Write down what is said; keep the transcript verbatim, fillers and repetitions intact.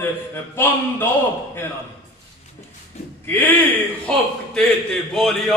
পাণ্ডৱ সেনানী। কি শক্তিত বলীয়।